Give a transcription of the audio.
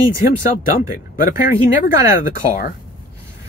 Needs himself dumping. But apparently he never got out of the car.